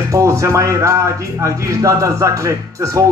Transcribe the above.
Spolu se mají rádi a když Dada zaklek se svou.